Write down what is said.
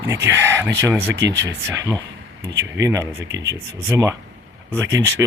Нічого не закінчується. Ну, нічого, війна не закінчується. Зима закінчилася.